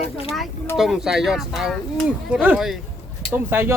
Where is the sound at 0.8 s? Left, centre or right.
Centre.